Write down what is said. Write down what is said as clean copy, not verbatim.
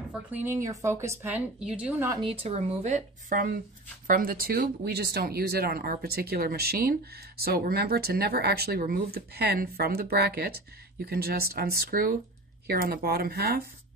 For cleaning your Focus pen, you do not need to remove it from the tube. We just don't use it on our particular machine. So remember to never actually remove the pen from the bracket. You can just unscrew here on the bottom half.